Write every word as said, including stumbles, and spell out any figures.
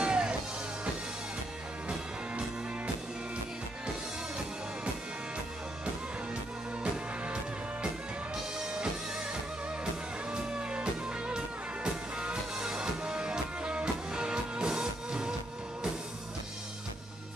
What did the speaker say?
(no speech)